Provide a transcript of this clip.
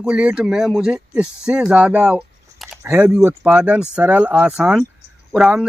Calculate में मुझे इससे ज़्यादा हैवी उत्पादन, सरल, आसान और आमदनी।